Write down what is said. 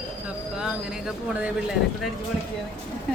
അപ്പൊ അങ്ങനെയൊക്കെ പോണതേ, പിള്ളേരെ കൂടെ അടിച്ച് പൊളിക്കുകയാണ്.